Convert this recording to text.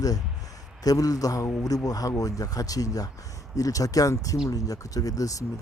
대불도 하고 우리도 하고 이제 같이 이제 일을 적게 하는 팀을 이제 그쪽에 넣습니다.